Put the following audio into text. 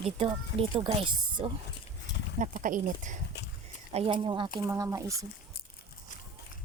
Dito guys. Oh, napakainit. Ayan yung aking mga mais. Oh.